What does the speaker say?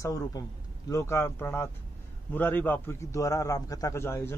स्वरूपम लोकार्पणार्थ मुरारी बापू की द्वारा रामकथा का जो आयोजन।